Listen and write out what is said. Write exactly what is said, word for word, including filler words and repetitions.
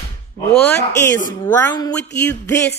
What is wrong with you this